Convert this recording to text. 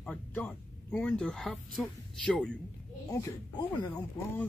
I got going to have to show you. Okay, open it up.